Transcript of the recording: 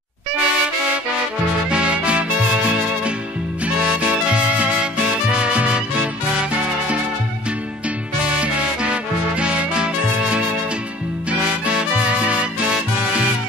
(no speech)